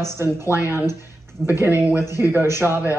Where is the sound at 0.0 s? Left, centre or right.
Right.